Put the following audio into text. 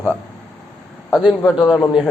അതിൽപ്പെട്ടതാണ്.